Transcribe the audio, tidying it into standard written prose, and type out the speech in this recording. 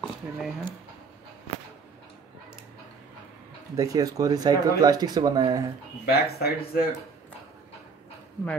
ये नहीं है। देखिए इसको रिसाइकल प्लास्टिक से बनाया है। बैक साइड से।